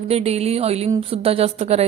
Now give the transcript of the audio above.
अगदी daily oiling सुद्धा जास्त करायचं.